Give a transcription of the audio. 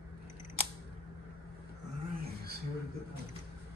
All right, see where we go.